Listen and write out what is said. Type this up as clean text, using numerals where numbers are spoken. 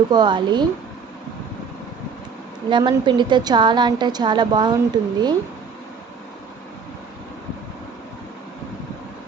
పిండుకోవాలి. Lemon పిండితే చాలా అంటే చాలా బాగుంటుంది.